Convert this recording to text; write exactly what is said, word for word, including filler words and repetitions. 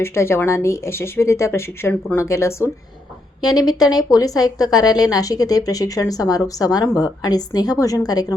जवानांनी यशस्वीरित्या प्रशिक्षण पूर्ण केलं असून या निमित्ताने पोलीस आयुक्त कार्यालय नाशिक येथे प्रशिक्षण समारोप समारंभ आणि स्नेहभोजन कार्यक्रम.